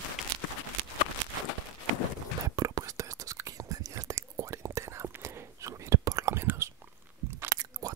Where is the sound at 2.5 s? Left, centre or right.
Right.